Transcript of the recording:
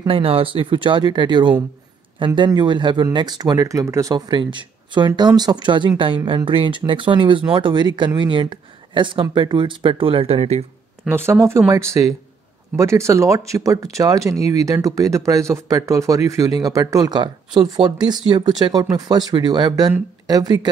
8-9 hours if you charge it at your home, and then you will have your next 200 kilometers of range. So in terms of charging time and range, Nexon EV is not a very convenient as compared to its petrol alternative. Now some of you might say, but it's a lot cheaper to charge an EV than to pay the price of petrol for refueling a petrol car. So for this you have to check out my first video. I have done every